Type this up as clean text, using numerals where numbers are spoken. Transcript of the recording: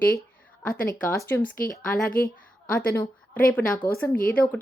అతని కాస్ట్యూమ్స్కి, అలాగే అతను రేపు నా కోసం ఏదో ఒకటి.